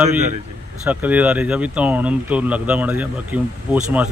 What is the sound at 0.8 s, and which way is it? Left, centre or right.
Speech, centre.